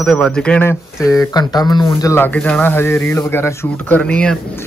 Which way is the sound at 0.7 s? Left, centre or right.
Left.